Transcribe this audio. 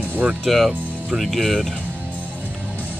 Worked out pretty good.